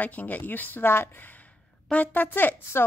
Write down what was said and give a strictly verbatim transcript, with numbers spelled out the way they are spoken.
I can get used to that. But that's it. So.